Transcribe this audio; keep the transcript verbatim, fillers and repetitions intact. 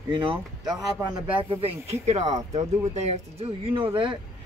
You know, they'll hop on the back of it and kick it off. They'll do what they have to do. You know that.